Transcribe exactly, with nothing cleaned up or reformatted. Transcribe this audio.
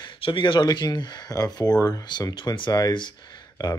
So if you guys are looking uh, for some twin size uh,